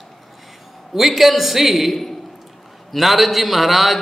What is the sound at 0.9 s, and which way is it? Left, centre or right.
A man's voice, centre.